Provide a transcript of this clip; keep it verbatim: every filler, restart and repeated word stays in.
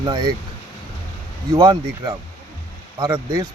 ના એક યુવાન દીકરા ભારત દેશ.